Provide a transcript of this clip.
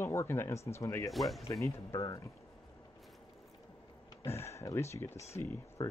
Don't work in that instance when they get wet because they need to burn. At least you get to see.